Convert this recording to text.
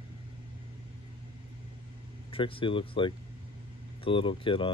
Trixie looks like the little kid on.